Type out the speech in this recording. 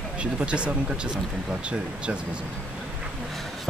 Și după ce s-a aruncat, ce s-a întâmplat? Ce ați văzut?